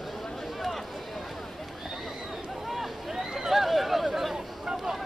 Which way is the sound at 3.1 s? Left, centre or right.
Centre.